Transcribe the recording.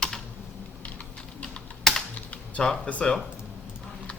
자, 됐어요.